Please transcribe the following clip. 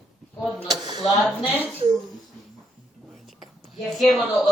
Односкладне. Яке воно?